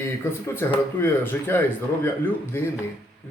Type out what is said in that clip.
Конституція гарантує життя і здоров'я людини.